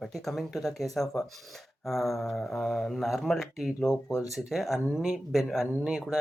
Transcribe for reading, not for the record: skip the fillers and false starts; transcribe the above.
Coming to the case of normal టీలో పోల్చితే అన్నీ కూడా.